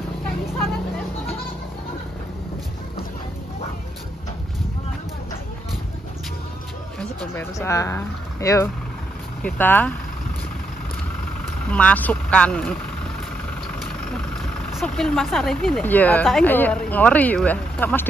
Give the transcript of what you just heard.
Pemirsa, yuk kita masukkan. Sepil Mas Arifin ya? Iya, ngori. Ngori ya. Mas.